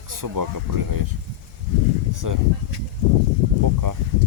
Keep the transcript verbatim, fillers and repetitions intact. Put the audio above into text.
Собака пригаєш. Все. Пока.